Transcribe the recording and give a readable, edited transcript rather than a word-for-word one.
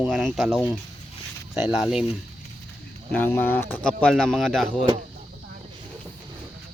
Ng talong sa ilalim ng mga kakapal na mga dahon.